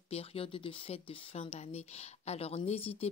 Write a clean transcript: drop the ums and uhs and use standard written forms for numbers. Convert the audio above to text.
Période de fête de fin d'année. Alors n'hésitez